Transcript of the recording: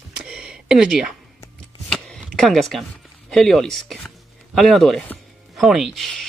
Energia. Kangaskhan, Heliolisk, Allenatore, Honedge.